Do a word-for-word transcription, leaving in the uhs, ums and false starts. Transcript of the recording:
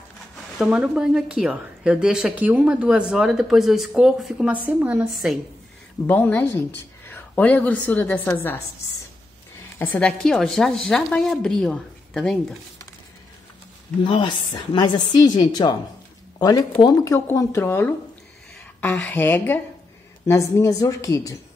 Tomando banho aqui, ó. Eu deixo aqui uma, duas horas, depois eu escorro, fico uma semana sem. Bom, né, gente? Olha a grossura dessas hastes. Essa daqui, ó, já já vai abrir, ó. Tá vendo? Nossa, mas assim, gente, ó. Olha como que eu controlo a rega nas minhas orquídeas.